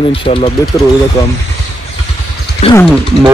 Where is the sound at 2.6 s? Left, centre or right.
Centre.